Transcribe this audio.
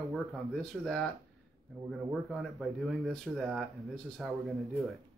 Work on this or that, and we're going to work on it by doing this or that, and this is how we're going to do it.